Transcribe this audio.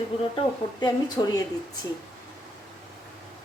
গুঁড়োটা উপর দিয়ে আমি ছড়িয়ে দিচ্ছি।